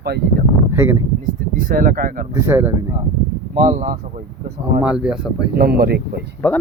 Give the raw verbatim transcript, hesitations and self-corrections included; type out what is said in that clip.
पाहिजे त्याला. आहे की नाही? नुसते दिसायला काय करणार? दिसायला बी नाही. हा. माल असा पाहिजे, कसं? माल बी असा पाहिजे. नंबर एक पाहिजे. बघा.